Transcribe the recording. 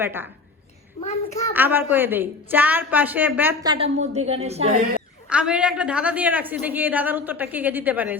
বেটা। আবার কয়ে দেই, চারপাশে বেত কাটা মধ্যেখানে সাহেব। আমি এর একটা ধাঁধা দিয়ে রাখছি, দেখি এই ধাঁধার উত্তরটা কে কে দিতে পারে।